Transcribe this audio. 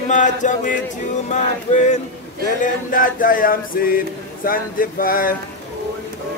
Matter with you, my friend? Tell him that I am saved, sanctified.